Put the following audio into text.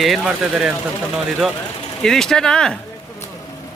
ಏನು ಮಾಡ್ತಾ ಇದ್ದಾರೆ ಅಂತಂತ ಇದು ಇದಿಷ್ಟೇನಾ?